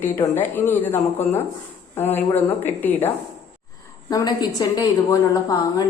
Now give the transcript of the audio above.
കെട്ടിയിട്ടുണ്ട്. ഇനി ഇത് നമുക്കൊന്ന് ഇവിടെ ഒന്ന് കെട്ടിയിടാം. നമ്മുടെ കിച്ചന്റെ ഇതുപോലുള്ള ഭാഗങ്ങൾ.